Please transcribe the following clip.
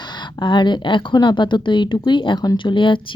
আর এখন আপাতত এইটুকুই, এখন চলে যাচ্ছি।